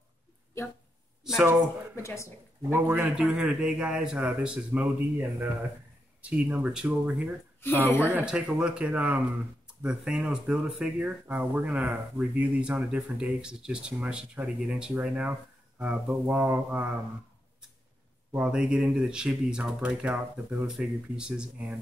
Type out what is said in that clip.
Yep. So, Majestic. What we're going to do here today, guys, this is Modi and T number 2 over here. We're going to take a look at the Thanos Build-A-Figure. We're going to review these on a different day because it's just too much to try to get into right now. But while they get into the chibis, I'll break out the Build-A-Figure pieces and